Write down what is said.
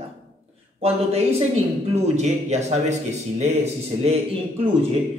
Cuando te dicen incluye, ya sabes que si se lee incluye,